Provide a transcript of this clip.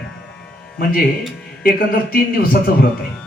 म्हणजे एकंदर 3 दिवसाचं व्रत आहे.